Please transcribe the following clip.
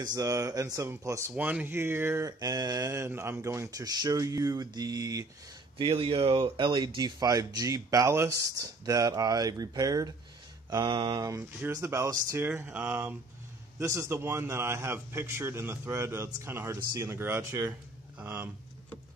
Is N7 plus 1 here, and I'm going to show you the Valeo LAD5G ballast that I repaired. Here's the ballast here. This is the one that I have pictured in the thread. It's kind of hard to see in the garage here.